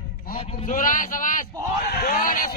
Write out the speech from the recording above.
मात्र।